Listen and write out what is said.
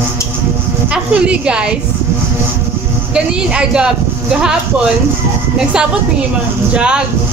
Actually guys, ganin ay gahapon, nagsabot ni mga jog.